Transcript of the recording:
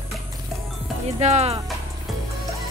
Ida.